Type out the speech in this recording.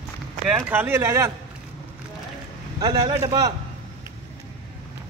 کین خالی اے، لے جا۔ آ لے لے ڈبہ۔